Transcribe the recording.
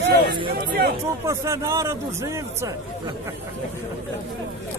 Počupa se narod u živce.